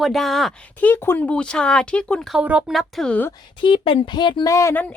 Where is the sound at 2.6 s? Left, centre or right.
Centre.